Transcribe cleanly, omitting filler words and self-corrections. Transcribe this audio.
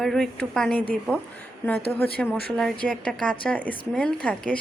আবারও একটু পানি দিব, নয়তো হচ্ছে মশলার যে একটা কাঁচা স্মেল থাকে।